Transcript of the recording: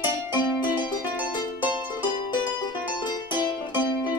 (no speech)